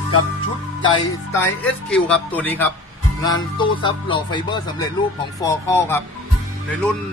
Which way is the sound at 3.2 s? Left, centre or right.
Centre.